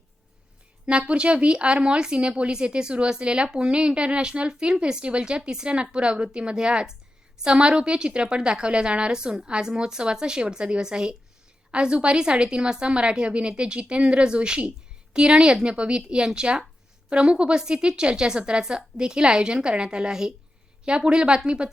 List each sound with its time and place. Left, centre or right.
0.9 s a woman's voice: right